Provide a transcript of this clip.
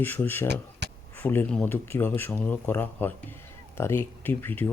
সরিষা ফুলের মধু কীভাবে সংগ্রহ করা হয় তারই একটি ভিডিও।